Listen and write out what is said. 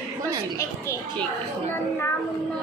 کون آندی؟ ٹھیک ہے۔ ننھا منا۔